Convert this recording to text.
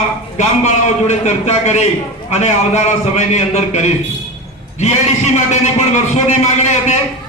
ગામવાળાઓ જોડે ચર્ચા કરી અને આવનારા સમયની અંદર કરીશું. જીઆઈડીસી માટેની પણ વર્ષોથી માંગણી હતી.